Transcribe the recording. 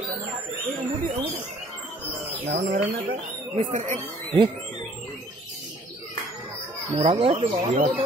Naon ngaranna teh? Mr. X. Ih. Murah euy. Iya.